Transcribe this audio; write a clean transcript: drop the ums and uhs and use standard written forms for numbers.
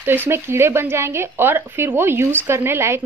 तो इसमें कीड़े बन जाएंगे और फिर वो यूज़ करने लायक।